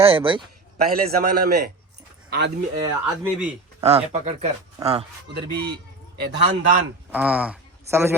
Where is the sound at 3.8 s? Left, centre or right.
Centre.